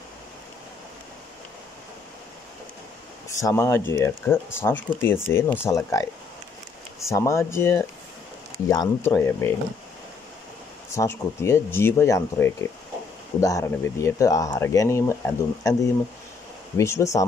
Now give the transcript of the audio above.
සමාජයක සංස්කෘතිය සේ නොසලකයි. සමාජය යන්ත්‍රය මෙන් සංස්කෘතිය ජීව යන්ත්‍රයකි. උදාහරණ විදියට ආහාර ගැනීම, ඇඳුම් ඇඳීම විශ්ව.